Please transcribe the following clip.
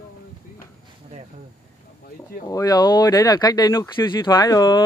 Nó đẹp hơn. Ôi ôi, đấy là cách đây nó siêu suy thoái rồi.